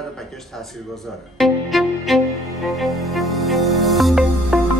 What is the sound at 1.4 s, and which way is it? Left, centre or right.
Music, centre.